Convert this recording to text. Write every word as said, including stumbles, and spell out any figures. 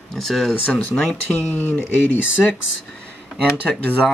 It says since nineteen eighty-six, Antec Design.